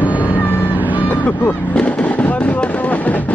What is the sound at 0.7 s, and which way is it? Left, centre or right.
Vehicle, right.